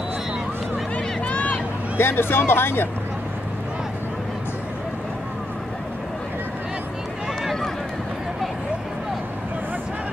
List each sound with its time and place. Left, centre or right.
0.9 s vehicle: left
2.0 s speech: left